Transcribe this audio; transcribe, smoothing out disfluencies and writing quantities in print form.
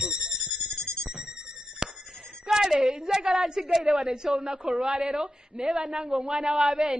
Kale njagala nkigaire wano ekyolunaku olwaleero, naye bannange omwana wa beene.